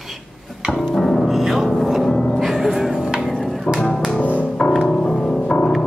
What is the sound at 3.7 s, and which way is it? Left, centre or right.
Music, centre.